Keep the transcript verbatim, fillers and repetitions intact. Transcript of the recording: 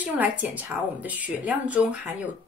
用来检查我们的血量中含有。